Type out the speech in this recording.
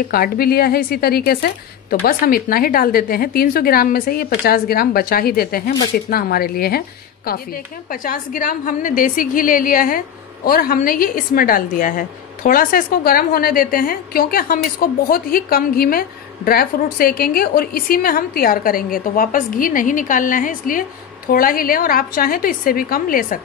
काट भी लिया है इसी तरीके से। तो बस हम इतना ही डाल देते हैं। 300 ग्राम में से ये 50 ग्राम बचा ही देते हैं, बस इतना हमारे लिए है काफ़ी। देखें 50 ग्राम हमने देसी घी ले लिया है और हमने ये इसमें डाल दिया है। थोड़ा सा इसको गर्म होने देते हैं क्योंकि हम इसको बहुत ही कम घी में ड्राई फ्रूट सेकेंगे और इसी में हम तैयार करेंगे, तो वापस घी नहीं निकालना है, इसलिए थोड़ा ही लें और आप चाहें तो इससे भी कम ले सकते।